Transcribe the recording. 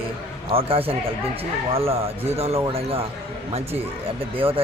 అవకాశాన్ని కల్పించి వాళ్ళ జీవితంలో కూడా మంచి అంటే దేవత.